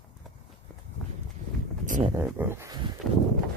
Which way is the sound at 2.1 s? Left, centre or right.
Centre.